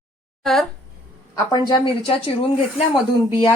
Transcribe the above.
तर आपण ज्या मिरच्या चिरून घेतल्या मधून बिया.